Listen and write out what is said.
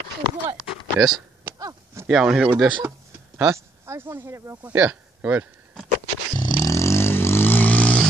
With what? This? Oh. Yeah, I want to hit it with this. Huh? I just want to hit it real quick. Yeah, go ahead.